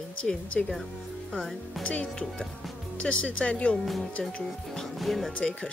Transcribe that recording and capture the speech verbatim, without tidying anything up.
件这个呃这一组的，这是在六 mm 珍珠旁边的这一颗。